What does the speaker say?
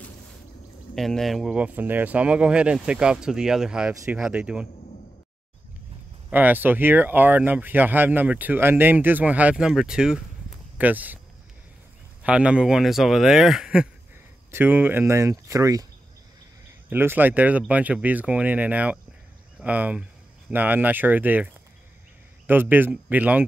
And then we'll go from there. So I'm going to go ahead and take off to the other hive, see how they're doing. All right, so here are hive number 2. I named this one hive number 2 because hive number 1 is over there. 2 and then 3. It looks like there's a bunch of bees going in and out. Now I'm not sure if those bees belong.